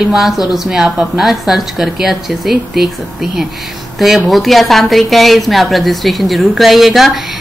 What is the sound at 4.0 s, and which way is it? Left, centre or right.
A woman's voice, centre.